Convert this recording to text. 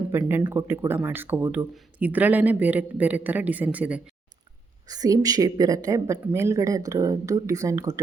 Pendant ಕೊಟ್ಟು ಕೂಡ ಮಾಡಿಸ್ಕೋಬೋದು. ಇದರಲ್ಲೇ ಬೇರೆ ಬೇರೆ ಥರ ಡಿಸೈನ್ಸ್ ಇದೆ. ಸೇಮ್ ಶೇಪ್ ಇರುತ್ತೆ, ಬಟ್ ಮೇಲ್ಗಡೆ ಅದರದ್ದು ಡಿಸೈನ್ ಕೊಟ್ಟಿರ್ತಾರೆ.